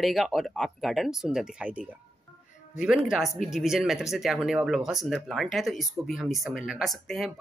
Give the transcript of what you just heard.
बढ़ेगा और आपका गार्डन सुंदर दिखाई देगा। रिबन ग्रास भी डिवीजन मेथड से तैयार होने वाला बहुत सुंदर प्लांट है, तो इसको भी हम इस समय लगा सकते हैं।